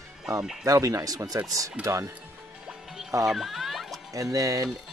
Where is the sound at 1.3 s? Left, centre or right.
Right.